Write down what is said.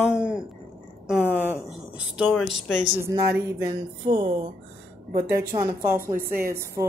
Own storage space is not even full, but they're trying to falsely say it's full.